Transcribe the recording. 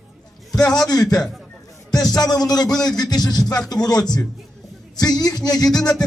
Пригадуєте, те ж саме вони робили у 2004 році. Це їхня єдина.